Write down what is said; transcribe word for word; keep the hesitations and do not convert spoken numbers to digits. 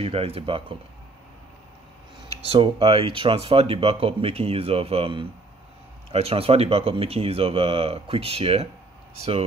You guys the backup. So I transferred the backup making use of um, I transferred the backup making use of uh, QuickShare. So.